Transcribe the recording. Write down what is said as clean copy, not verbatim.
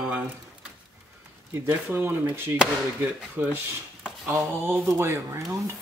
On. You definitely want to make sure you give it a good push all the way around.